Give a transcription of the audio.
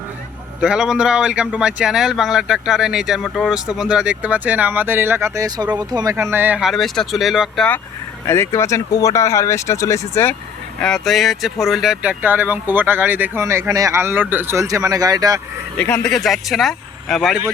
তো হ্যালো বন্ধুরা, welcome to my channel Bangla tractor and nature motors. তো বন্ধুরা দেখতে পাচ্ছেন আমাদের এলাকাতে সর্বপ্রথম এখানে হারভেস্টার চলে এলো একটা। দেখতে পাচ্ছেন কুবোটার হারভেস্টার চলে এসেছে। তো এই হচ্ছে four wheel drive tractor এবং কুবোটা গাড়ি। দেখুন এখানে আনলোড চলছে, মানে গাড়িটা এখান থেকে যাচ্ছে না, বাড়ি।